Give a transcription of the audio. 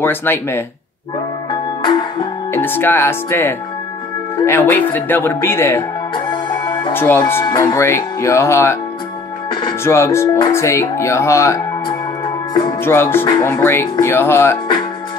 Worst nightmare. In the sky I stare and wait for the devil to be there. Drugs won't break your heart. Drugs won't take your heart. Drugs won't break your heart.